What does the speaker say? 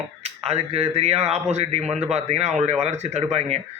அதுக்கு தெரியாத opposite team வந்து பார்த்தீங்கன்னா அவங்களுடைய வளர்ச்சி தடுப்பாங்க.